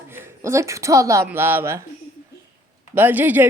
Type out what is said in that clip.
O da kötü adamlar mı? Bence.